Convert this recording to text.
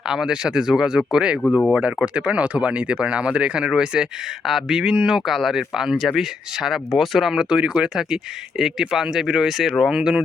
আমাদের সাথে যোগাযোগ করে এগুলো অর্ডার করতে পারেন অথবা নিতে পারেন। আমাদের এখানে রয়েছে বিভিন্ন কালারের পাঞ্জাবি, সারা বছর আমরা তৈরি করে থাকি। একটি পাঞ্জাবি রয়েছে রংধনু।